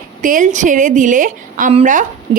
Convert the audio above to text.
তেল ছেড়ে দিলে আমরা।